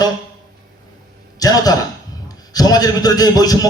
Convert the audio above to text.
যেন তারা সমাজের ভিতরে যে বৈষম্য।